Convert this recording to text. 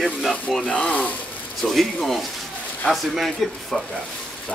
Giving up on the arm. So he gone. I said, man, get the fuck out. So